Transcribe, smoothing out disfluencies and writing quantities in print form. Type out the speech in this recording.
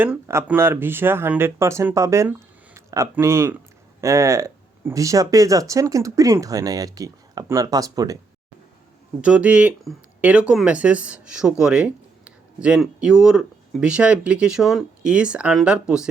আপনার ভিসা 100% পাবেন, আপনি ভিসা পেয়ে যাচ্ছেন, কিন্তু প্রিন্ট হয় নাই আর কি আপনার পাসপোর্টে। যদি এরকম মেসেজ শো করে যে "Your visa application is under process."